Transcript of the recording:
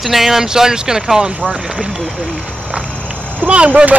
To name him, so I'm just gonna call him Burger Pimbleton. Come on, Burger.